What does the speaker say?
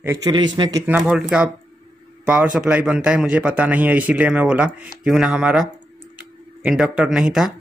Actually इसमें कितना volt का पावर सप्लाई बनता है मुझे पता नहीं है, इसीलिए मैं बोला क्यों ना हमारा इंडक्टर नहीं था।